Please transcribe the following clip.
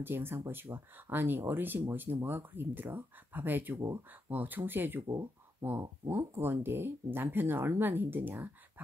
제 영상 보시고 아니 어르신 모시는 뭐가 그렇게 힘들어? 밥 해주고 뭐 청소해주고 그건데 남편은 얼마나 힘드냐.